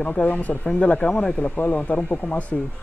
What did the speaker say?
No cabemos el frame de la cámara y que la pueda levantar un poco más si.